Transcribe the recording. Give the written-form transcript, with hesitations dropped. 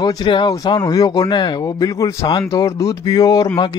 सोच रिया उसान हुयो कोने, वो बिल्कुल शांत और दूध पियो और माँ की।